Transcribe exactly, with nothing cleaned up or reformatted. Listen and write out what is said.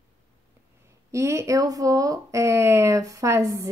E eu vou, é, fazer.